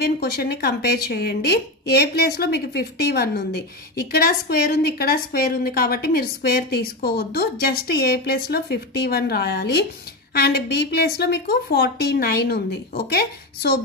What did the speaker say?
క్వశ్చన్ని కంపేర్ చేయండి. ఏ ప్లేస్లో మీకు 51 ఉంది, ఇక్కడ స్క్వేర్ ఉంది, ఇక్కడ స్క్వేర్ ఉంది కాబట్టి మీరు స్క్వేర్ తీసుకోవద్దు. జస్ట్ ఏ ప్లేస్లో 51 రాయాలి. అండ్ బి ప్లేస్లో మీకు 49 ఉంది. Okay, so.